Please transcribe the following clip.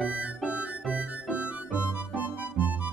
(no speech)